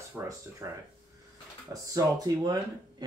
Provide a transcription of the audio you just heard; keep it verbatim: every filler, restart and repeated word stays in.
For us to try. A salty one.